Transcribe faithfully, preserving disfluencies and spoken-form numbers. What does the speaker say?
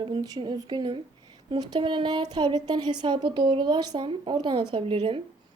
Bunun için üzgünüm. Muhtemelen eğer tabletten hesabı doğrularsam oradan atabilirim.